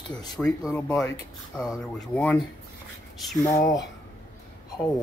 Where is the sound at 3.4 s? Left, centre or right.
Centre.